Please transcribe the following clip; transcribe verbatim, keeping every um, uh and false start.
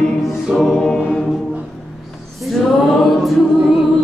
So. So.